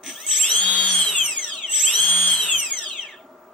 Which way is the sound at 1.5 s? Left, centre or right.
Centre.